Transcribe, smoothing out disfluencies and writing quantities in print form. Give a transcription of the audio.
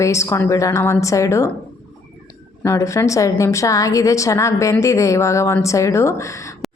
ಬೇಯಿಸ್ಕೊಂಡು ಬಿಡೋಣ ಒಂದು ಸೈಡು. ನೋಡಿ ಫ್ರೆಂಡ್ಸ್, 2 ನಿಮಿಷ ಆಗಿದೆ, ಚೆನ್ನಾಗಿ ಬೆಂದಿದೆ ಇವಾಗ ಒಂದು ಸೈಡು.